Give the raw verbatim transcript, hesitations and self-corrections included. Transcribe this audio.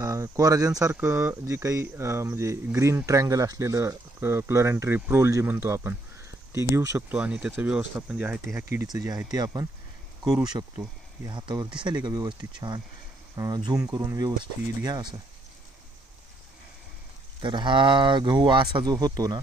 कोराजनसारखं जे काही म्हणजे ग्रीन ट्रँगल असलेलं क्लोरॅन्ट्री प्रोल जे म्हणतो आपण ते घेऊ शकतो आणि त्याचं व्यवस्थापन जे आहे ते ह्या किडीचं जे आहे ते आपण करू शकतो. या हातावर दिसायले का व्यवस्थित छान, झूम करून व्यवस्थित घ्या असं. तर हा गहू असा जो होतो ना.